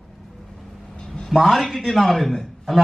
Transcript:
മാറിക്കിട്ടിന്നാ പറയുന്നത്. അല്ല.